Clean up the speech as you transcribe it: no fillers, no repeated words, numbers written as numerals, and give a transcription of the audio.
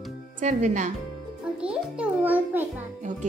Sarvina. Okay, to wallpaper. Okay.